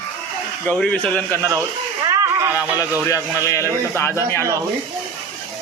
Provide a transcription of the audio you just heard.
गौरी विसर्जन करणार आहोत. काल आम्हाला गौरी आगमनाला यायला भेटलं, तर आज आम्ही आलो आहोत.